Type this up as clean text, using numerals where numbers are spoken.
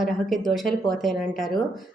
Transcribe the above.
రాహుకేతు దోషాలు పోతాయని అంటారు.